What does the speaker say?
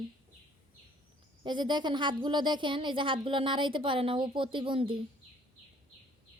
এই যে দেখেন হাতগুলো দেখেন, এই যে হাতগুলো নাড়াইতে পারে না, ও প্রতিবন্ধী।